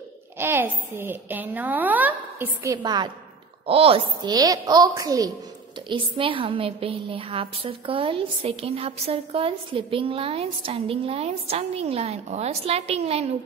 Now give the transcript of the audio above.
ए से ऐनक, इसके बाद ओ से ओखली। तो इसमें हमें पहले half circle, second half circle, sleeping line, standing line, standing line और स्लैंटिंग लाइन।